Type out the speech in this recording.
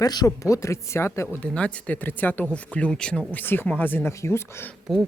1 по 30, 11, 30 включно у всіх магазинах Юск по.